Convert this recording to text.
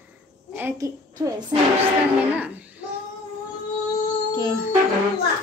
एक तो ऐसा रिश्ता है ना कि।